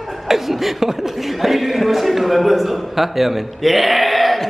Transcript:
Are you doing No Shave November also? Huh? Yeah, man. Yeah!